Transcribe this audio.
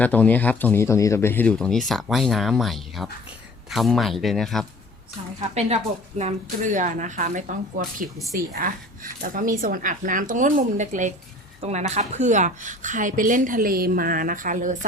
ก็ตรงนี้ครับ ตรงนี้จะไปให้ดูตรงนี้สระว่ายน้ำใหม่ครับ ทำใหม่เลยนะครับ ใช่ค่ะ เป็นระบบน้ำเกลือนะคะ ไม่ต้องกลัวผิวเสีย แล้วก็มีโซนอาบน้ำตรงนู้นมุมเล็กๆ ตรงนั้นนะคะเผื่อใครไปเล่นทะเลมานะคะเลอะ